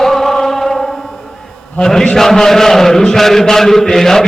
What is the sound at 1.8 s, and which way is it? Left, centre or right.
A man's voice, left.